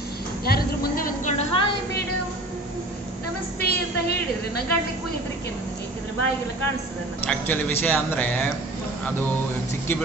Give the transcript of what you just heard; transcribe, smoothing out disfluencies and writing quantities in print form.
ಯಾರಾದ್ರೂ ಮುಂದೆ ಬಂದ್ಕೊಂಡು hi madam ನಮಸ್ತೆ ಅಂತ ಹೇಳಿದ್ರೆ ನಗಾಡ್ಲಿಕ್ಕೂ ಹೆದರಿಕೆ ನನಗೆ, ಯಾಕಂದ್ರೆ ಬಾಯಿಗೆಲ್ಲ ಕಾಣಿಸ್ತದಲ್ಲ. ಆ್ಯಕ್ಚುಲಿ ವಿಷಯ ಅಂದರೆ ಅದು ಸಿಕ್ಕಿ.